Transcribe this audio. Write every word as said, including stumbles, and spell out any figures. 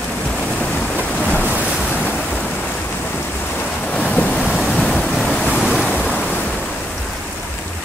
(no speech)